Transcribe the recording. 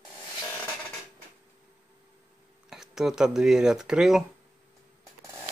Кто-то дверь открыл.